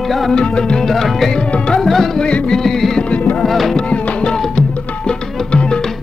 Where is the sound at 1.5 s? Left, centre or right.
Centre.